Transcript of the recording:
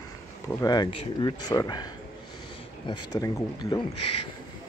På väg utför efter en god lunch.